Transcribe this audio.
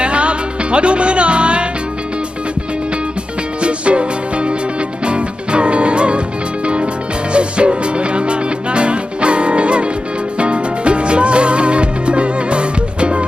ครับ ขอดูมือหน่อย สวยงามมากขอบคุณมากครับ